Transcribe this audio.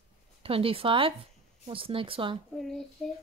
25. What's the next one? 26.